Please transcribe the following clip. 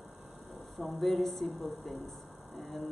from very simple things. And